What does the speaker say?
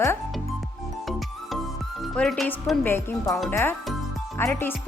1 teaspoon baking powder, 1/2 teaspoon.